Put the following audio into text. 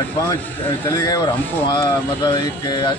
5 चले गए और हमको वहाँ मतलब एक।